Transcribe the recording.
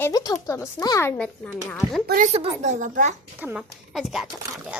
Evi toplamasına yardım etmem lazım. Burası buzdolabı. Tamam. Hadi gel toparlayalım.